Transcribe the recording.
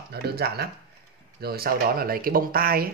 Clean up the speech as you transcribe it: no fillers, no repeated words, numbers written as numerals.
Nó đơn giản lắm. Rồi sau đó là lấy cái bông tai ấy.